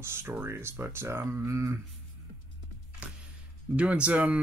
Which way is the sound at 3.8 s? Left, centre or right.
Centre.